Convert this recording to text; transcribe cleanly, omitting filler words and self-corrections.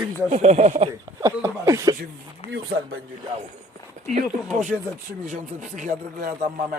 Za 45. To zobaczysz, co się w newsach będzie działo. I o to chodzi. Posiedzę 3 miesiące psychiatryku, ja tam mam.